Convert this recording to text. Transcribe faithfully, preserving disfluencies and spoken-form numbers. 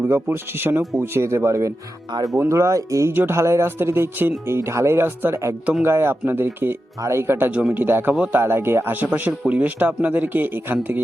দুর্গাপুর স্টেশনেও পৌঁছে যেতে পারবেন। আর বন্ধুরা, এই যে ঢালাই রাস্তাটি দেখছেন, এই ঢালাই রাস্তার একদম গায়ে আপনাদেরকে আড়াই কাঠা জমিটি দেখাবো। তার আগে আশেপাশের পরিবেশটা আপনাদেরকে এখান থেকে।